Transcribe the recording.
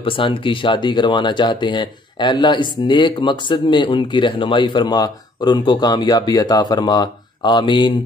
पसंद की शादी करवाना चाहते हैं। ऐ अल्लाह, इस नेक मकसद में उनकी रहनुमाई फरमा और उनको कामयाबी अता फरमा। आमीन।